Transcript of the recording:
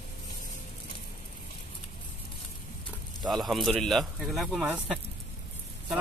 তো আলহামদুলিল্লাহ। এগুলো মাছ।